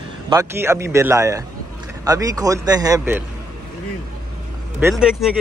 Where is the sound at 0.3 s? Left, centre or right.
Centre.